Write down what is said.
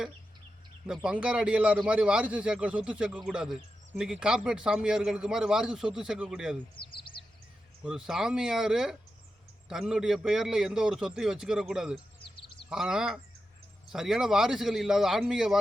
இந்த பங்காரு அடிகளார் மாதிரி வாரிசு சேர்க்க சொத்து சேர்க்கக்கூடாது. இன்றைக்கி கார்ப்பரேட் சாமியார்களுக்கு மாதிரி வாரிசு சொத்து சேர்க்கக்கூடாது. ஒரு சாமியார் தன்னுடைய பெயரில் எந்த ஒரு சொத்தையும் வச்சுக்கிற கூடாது. ஆனால் சரியான வாரிசுகள் இல்லாத ஆன்மீக.